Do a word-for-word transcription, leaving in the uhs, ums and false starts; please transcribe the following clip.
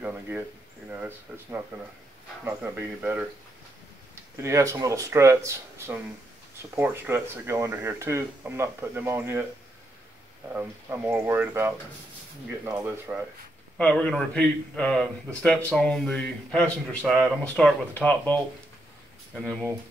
Gonna get. You know, it's, it's not gonna not gonna be any better. Then you have some little struts, some support struts that go under here too. I'm not putting them on yet. Um, I'm more worried about getting all this right. All right, we're gonna repeat uh, the steps on the passenger side. I'm gonna start with the top bolt, and then we'll